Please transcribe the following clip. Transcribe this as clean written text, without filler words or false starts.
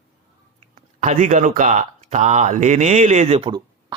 అది గనుక లేనే లేదెప్పుడు.